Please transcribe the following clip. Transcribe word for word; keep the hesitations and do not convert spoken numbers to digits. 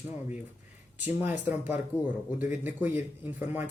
Чи майстром паркуру. У довіднику є інформація.